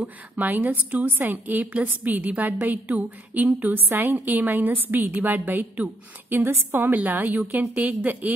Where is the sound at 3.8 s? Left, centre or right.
Right.